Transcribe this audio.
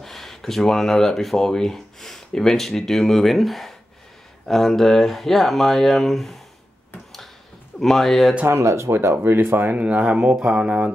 because we want to know that before we eventually do move in. And yeah, my time lapse worked out really fine, and I have more power now.